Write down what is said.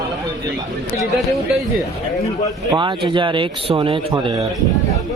5176.